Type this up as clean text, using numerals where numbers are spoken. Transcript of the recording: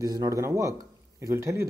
This is not going to work. It will tell you